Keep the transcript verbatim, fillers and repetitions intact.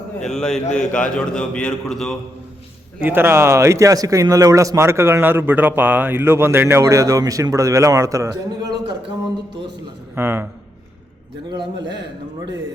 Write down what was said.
ಎಲ್ಲ ಇಲ್ಲಿ ಗಾಜು ಹೊಡೆದು, ಬಿಯರ್ ಕುಡ್ದು, ಈ ಥರ ಐತಿಹಾಸಿಕ ಹಿನ್ನೆಲೆ ಉಳ್ಳ ಸ್ಮಾರಕಗಳನ್ನಾದ್ರೂ ಬಿಡ್ರಪ್ಪ. ಇಲ್ಲೂ ಬಂದು ಎಣ್ಣೆ ಹೊಡಿಯೋದು, ಮಿಷಿನ್ ಬಿಡೋದು, ಇವೆಲ್ಲ ಮಾಡ್ತಾರೆ. ಜನಗಳು ಕರ್ಕೊಂಬಂದು ತೋರಿಸಿಲ್ಲ ಸರ್. ಹಾಂ. ಜನಗಳಾದ್ಮೇಲೆ ನಮ್ ನೋಡಿ.